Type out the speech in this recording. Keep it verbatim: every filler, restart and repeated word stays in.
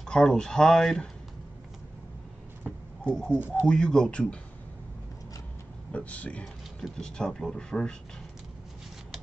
Carlos Hyde. Who, who, who you go to? Let's see. Get this top loader first.